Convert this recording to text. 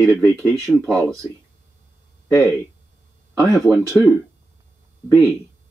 Vacation policy. A. I have one too. B.